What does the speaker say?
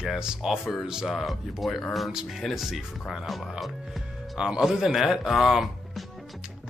Guess. Offers your boy Earn some Hennessy, for crying out loud. Other than that,